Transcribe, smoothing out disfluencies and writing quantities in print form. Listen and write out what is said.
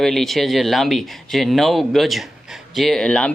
આવેલી છે, જે લાંબી, જે 9 ગજ જે લાંબી.